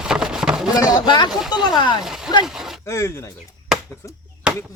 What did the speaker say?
ভাই, আর কত লড়াই উড়াই। এই যে নাই ভাই, দেখছেন আমি।